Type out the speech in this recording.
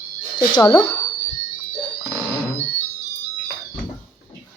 তো চলো।